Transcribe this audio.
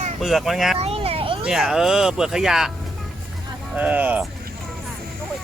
เปลือกมันไง ไปไหน เนี่ยเออ เปลือกขยะ เออ